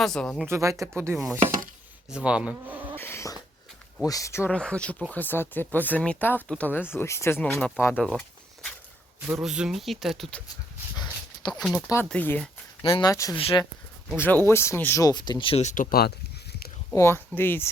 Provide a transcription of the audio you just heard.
Ну, давайте подивимось з вами. Ось вчора хочу показати, позамітав тут, але ось це знов нападало. Ви розумієте, тут так воно падає, неначе вже осінь, жовтень чи листопад. О, дивіться.